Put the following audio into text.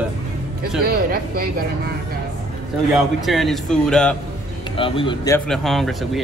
It's good. That's way better than mine. So y'all, we tearing this food up. We were definitely hungry, so we